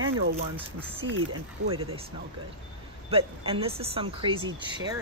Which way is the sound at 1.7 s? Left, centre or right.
Centre.